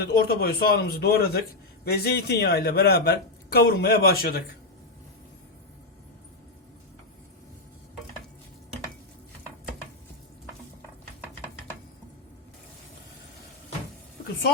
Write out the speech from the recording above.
Orta boy soğanımızı doğradık ve zeytinyağı ile beraber kavurmaya başladık. Bakın.